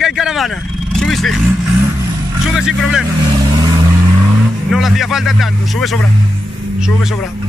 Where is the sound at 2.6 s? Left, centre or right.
Centre.